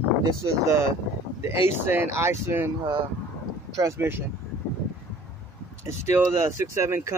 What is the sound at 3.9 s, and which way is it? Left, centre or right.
Speech, right.